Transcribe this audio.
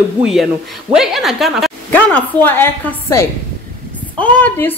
Guiɛ no wei ɛna Ghanafoɔ ɛka sɛ all this.